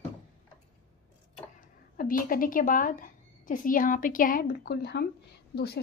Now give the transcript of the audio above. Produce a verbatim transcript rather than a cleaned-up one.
अब ये करने के बाद जैसे यहाँ पे क्या है, बिल्कुल हम दूसरे।